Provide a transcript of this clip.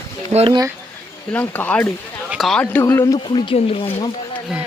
பாருங்க, இதெல்லாம் காடு. காட்டுக்குள்ளே வந்து குளிக்க வந்துருவாமா பார்த்துக்கோங்க.